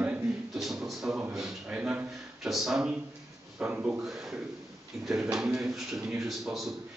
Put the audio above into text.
To są podstawowe rzeczy. A jednak czasami Pan Bóg interweniuje w szczególniejszy sposób.